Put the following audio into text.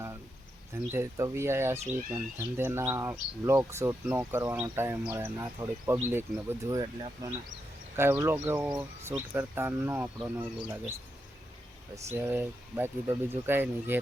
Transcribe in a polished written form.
ધંધે તો વી આવ્યા છીએ, પણ ધંધેના વ્લોગ શૂટ ન કરવાનો ટાઈમ મળે ના, થોડીક પબ્લિક ને બધું હોય એટલે આપણને કાંઈ વ્લોગ એવો શૂટ કરતા ન આપણને ઓલું લાગે છે. પછી હવે બાકી તો બીજું કાંઈ નહીં. ઘેર.